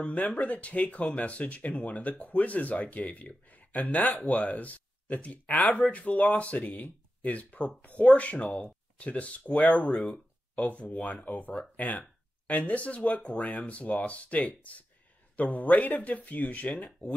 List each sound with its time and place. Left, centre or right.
0.0 s speech: left